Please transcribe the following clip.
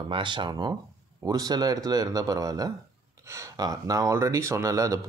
Mash ஆகணும். ஒரு சில இடத்துல இருந்தால் பரவாயில்ல. நான் ஆல்ரெடி சொன்னல, அந்த.